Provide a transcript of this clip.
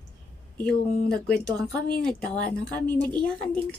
Yung nagkwentuhan kami, nagtawanan kami, nag-iyakan din.